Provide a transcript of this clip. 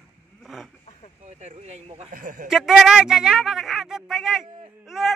អូយតែរួចលេងមុខ ចិត្តទៀតហើយចាយ៉ាមកខាងទៀតពេញហើយលឿន។